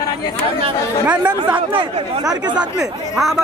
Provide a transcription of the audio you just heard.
Ma'am ma'am साथ में, sir के साथ में। हाँ।